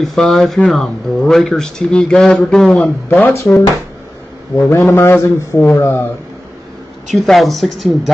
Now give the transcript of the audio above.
5 here on Breakers TV. Guys, we're doing one BoxWars. We're randomizing for 2016